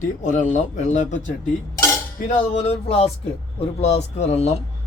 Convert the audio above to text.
ഒരെണ്ണം, വെള്ളയപ്പച്ചട്ടി, പിന്നെ അതുപോലെ ഒരു ഫ്ലാസ്ക് ഒരെണ്ണം.